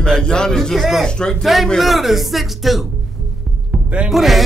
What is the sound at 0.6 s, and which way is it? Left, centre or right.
Speech, centre.